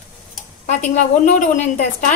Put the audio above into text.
பார்த்தீங்களா, ஒன்றோடு ஒன்று இந்த.